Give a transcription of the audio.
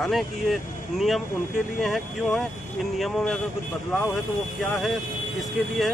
जाने कि ये नियम उनके लिए हैं, क्यों हैं, इन नियमों में अगर कुछ बदलाव है तो वो क्या है, किसके लिए है।